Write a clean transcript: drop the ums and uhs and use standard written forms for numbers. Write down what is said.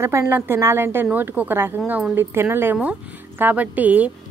ఎర్రపెండలం తినాలంటే నోటికి ఒక రకంగా ఉండి తినలేము. కాబట్టి.